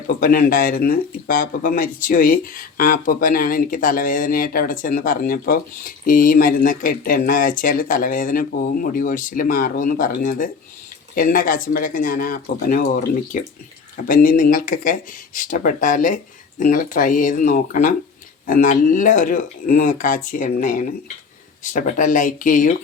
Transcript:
അപ്പൂപ്പനുണ്ടായിരുന്നു. ഇപ്പം ആ അപ്പൂപ്പൻ മരിച്ചുപോയി. ആ അപ്പൂപ്പനാണ് എനിക്ക് തലവേദനയായിട്ട് അവിടെ ചെന്ന് പറഞ്ഞപ്പോൾ ഈ മരുന്നൊക്കെ ഇട്ട് എണ്ണ കാച്ചിയാൽ തലവേദന പോവും, മുടി കൊഴിച്ചിൽ മാറുമെന്ന് പറഞ്ഞത്. എണ്ണ കാച്ചുമ്പോഴൊക്കെ ഞാൻ ആ അപ്പൂപ്പനെ ഓർമ്മിക്കും. അപ്പം ഇനി നിങ്ങൾക്കൊക്കെ ഇഷ്ടപ്പെട്ടാൽ നിങ്ങൾ ട്രൈ ചെയ്ത് നോക്കണം. നല്ല ഒരു കാച്ചിയ എണ്ണയാണ്. ഇഷ്ടപ്പെട്ടാൽ ലൈക്ക് ചെയ്യൂ.